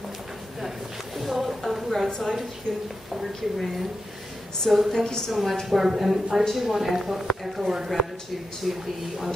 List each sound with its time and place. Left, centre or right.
0.6 s a sound: centre
2.0 s a woman's voice: centre
3.2 s speech: centre
4.9 s a woman's voice: centre
5.3 s speech: centre